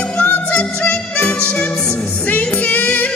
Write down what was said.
Want to drink that ship's sinking.